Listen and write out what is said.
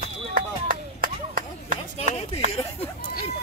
That's what they did.